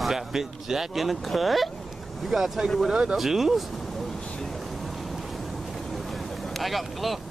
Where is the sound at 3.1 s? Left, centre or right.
Centre.